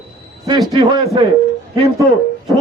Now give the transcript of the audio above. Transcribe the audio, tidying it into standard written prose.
সৃষ্টি হয়েছে, কিন্তু।